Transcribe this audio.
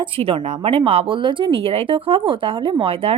ছিল না। মানে মা বললো যে নিজেরাই তো খাবো, তাহলে ময়দা।